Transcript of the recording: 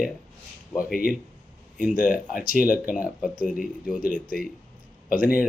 வகையில் இந்த அட்சயலக்கண பத்ததி ஜோதிடத்தை 17.